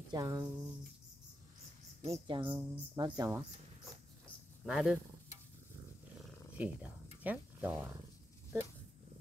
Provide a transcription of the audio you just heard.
ちゃん、みーちゃん、まるちゃんは？まる。しろちゃん、ドア。